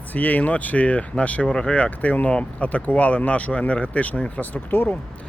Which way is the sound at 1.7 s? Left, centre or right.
Left.